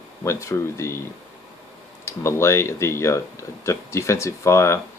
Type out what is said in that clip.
Went through the melee, the defensive fire.